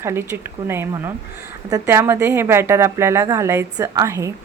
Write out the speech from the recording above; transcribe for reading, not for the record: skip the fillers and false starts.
खाली चिटकू नये म्हणून. आता त्यामध्ये हे बॅटर आपल्याला घालायचं आहे.